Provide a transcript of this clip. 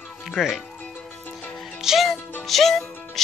Great. Shing! Shing!